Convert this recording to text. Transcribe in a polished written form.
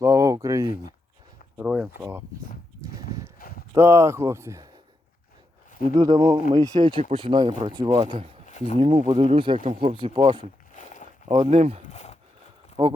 Слава Україні! Героям слава! Так, хлопці. Іду там, Моїсейчик починає працювати. Зніму, подивлюся, як там хлопці пашуть. А одним оком.